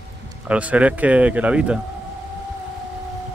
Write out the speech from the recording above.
A los seres que la habitan.